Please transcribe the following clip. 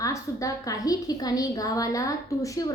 आजसुद्धा काही ठिकाणी गावाला तुळशी.